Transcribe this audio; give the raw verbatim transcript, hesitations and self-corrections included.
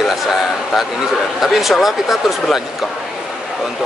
Penjelasan saat ini sudah, tapi insya Allah kita terus berlanjut kok. Untuk